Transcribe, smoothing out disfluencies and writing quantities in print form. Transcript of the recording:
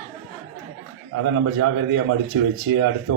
அதை நம்ம ஜாக்கிரதையாக மடித்து வச்சு அடுத்த.